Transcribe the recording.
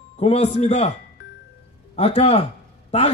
고맙습니다. 아까 딱.